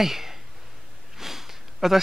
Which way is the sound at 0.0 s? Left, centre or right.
Centre.